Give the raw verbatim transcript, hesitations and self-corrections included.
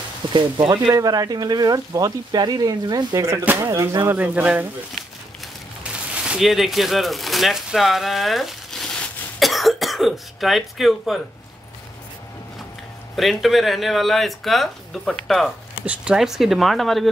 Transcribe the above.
ये ओके, बहुत ही देखिए प्यारी वैरायटी मिल रही है व्यूअर्स, बहुत ही प्यारी रेंज में देख सकते हैं, प्रिंट दुपट्टा पाँच सौ रीजनेबल रेंज रहेगा। पाँच रुपये। ये देखिए सर, नेक्स्ट आ रहा है स्ट्राइप्स के ऊपर प्रिंट में रहने वाला इसका दुपट्टा। स्ट्राइप्स की डिमांड हमारे।